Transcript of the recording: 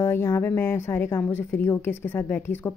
यहाँ पे मैं सारे कामों से फ्री होकर इसके साथ बैठी, इसको।